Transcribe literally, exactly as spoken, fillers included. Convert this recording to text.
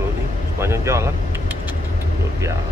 Ini sepanjang jalan luar biasa.